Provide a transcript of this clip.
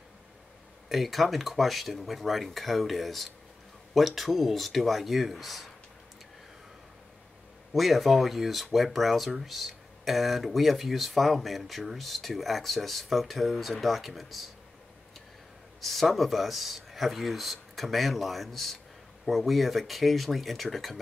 A common question when writing code is, what tools do I use? We have all used web browsers, and we have used file managers to access photos and documents. Some of us have used command lines where we have occasionally entered a command.